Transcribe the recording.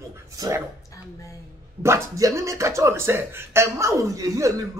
Frɛ no. But deɛ meme ka kyerɛ no sɛ ɛma wo yɛhia ne.